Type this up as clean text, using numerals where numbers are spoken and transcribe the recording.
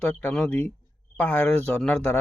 একটা নদী পাহাড়ের ঝর্ণার দ্বারা।